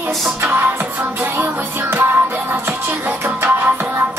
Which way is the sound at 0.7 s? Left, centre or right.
Right.